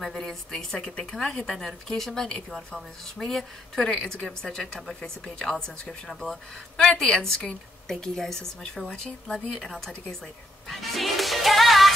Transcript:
My videos the second they come out, hit that notification button. If you want to follow me on social media, Twitter, Instagram, Snapchat, Tumblr, Facebook page, all in the description down below or at the end screen. Thank you guys so much for watching. Love you, and I'll talk to you guys later. Bye.